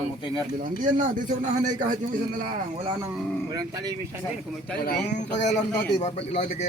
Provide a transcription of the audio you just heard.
Container. Hindi yan na, dito sa unahan ay kahit yung isa na lang. Wala nang. Walang talim minsan din. Kung may talim. Yung kagaya lang dati, ilalagay.